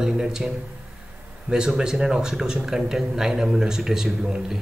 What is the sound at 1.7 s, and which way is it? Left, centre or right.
A man's voice, centre.